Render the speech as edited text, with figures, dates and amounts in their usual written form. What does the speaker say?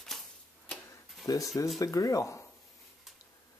This is the grill.